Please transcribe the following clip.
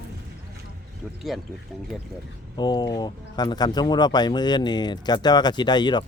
จุดเทียนจุดหยังเฮ็ดเลย โอ้คันสมมุติว่าไปมื้ออื่นนี่ก็แต่ว่าก็สิได้อยู่ดอก